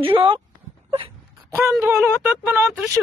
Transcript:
Жок, кандай болуп атат мынантип.